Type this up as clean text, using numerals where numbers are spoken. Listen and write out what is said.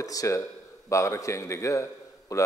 Etishi, bag'rikengligi.